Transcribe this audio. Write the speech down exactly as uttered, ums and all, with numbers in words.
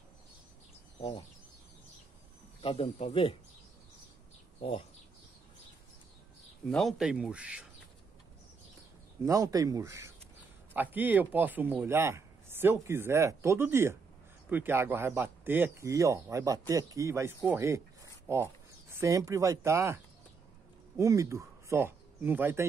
Ó. Tá dando pra ver? Ó. Não tem murcha. Não tem murcha. Aqui eu posso molhar, se eu quiser, todo dia. Porque a água vai bater aqui, ó. Vai bater aqui, vai escorrer. Ó. Sempre vai estar úmido só. Não vai estar